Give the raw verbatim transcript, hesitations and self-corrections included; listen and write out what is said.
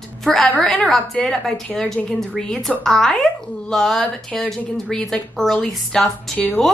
Forever Interrupted by Taylor Jenkins Reid. So I love Taylor Jenkins Reid's like early stuff too.